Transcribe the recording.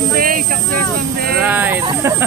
Day, success day. Right.